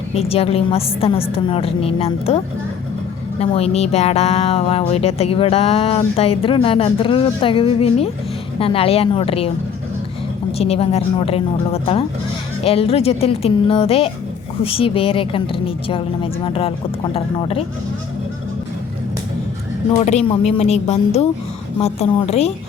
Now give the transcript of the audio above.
ನಿಜವಾಗ್ಲೂ ಮಸ್ತ್ ಅನ್ನಿಸ್ತು ನೋಡ್ರಿ ನಿನ್ನಂತೂ. ನಮ್ಮ ವೈನಿ ಬೇಡ, ವಿಡಿಯೋ ತೆಗಿಬೇಡ ಅಂತ ಇದ್ದರು, ನಾನು ಅಂದರೂ ತೆಗೆದಿದ್ದೀನಿ. ನನ್ನ ಅಳಿಯ ನೋಡ್ರಿ ಇವನು, ನಮ್ಮ ಚಿನ್ನಿ ಬಂಗಾರ ನೋಡ್ರಿ ನೋಡ್ಲಕತ್ತಾಳ. ಎಲ್ಲರ ಜೊತೇಲಿ ತಿನ್ನೋದೇ ಖುಷಿ ಬೇರೆ ಕಣ್ರಿ ನಿಜವಾಗ್ಲೂ. ನಮ್ಮ ಯಜಮಾನ್ರು ಅಲ್ಲಿ ಕುತ್ಕೊಂಡಾರ ನೋಡ್ರಿ. ನೋಡ್ರಿ ಮಮ್ಮಿ ಮನೆಗೆ ಬಂದು ಮತ್ತು ನೋಡ್ರಿ.